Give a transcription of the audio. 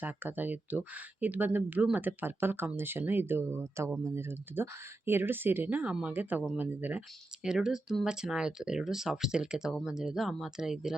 ಸಖತ್ತಾಗಿತ್ತು. ಇದು ಬಂದು ಬ್ಲೂ ಮತ್ತು ಪರ್ಪಲ್ ಕಾಂಬಿನೇಷನ್ನು ಇದು ತೊಗೊಂಬಂದಿರುವಂಥದ್ದು. ಎರಡು ಸೀರೆನ ಅಮ್ಮಗೆ ತೊಗೊಂಬಂದಿದ್ದಾರೆ. ಎರಡು ತುಂಬ ಚೆನ್ನಾಗಿತ್ತು. ಎರಡು ಸಾಫ್ಟ್ ಸಿಲ್ಕೆ ತೊಗೊಂಬಂದಿರೋದು. ಅಮ್ಮ ಹತ್ರ ಇದ್ದಿಲ್ಲ.